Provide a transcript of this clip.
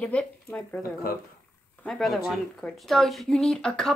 Of it. My brother A cup. My brother wanted cornstarch. So you need a cup.